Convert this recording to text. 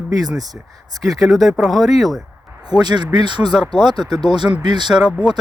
Бізнесі. Скільки людей прогоріли? Хочеш більшу зарплату, ти должен більше работать.